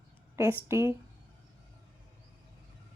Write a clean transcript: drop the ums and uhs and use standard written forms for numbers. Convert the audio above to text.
Tasty.